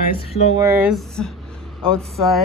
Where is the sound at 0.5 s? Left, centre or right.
Centre.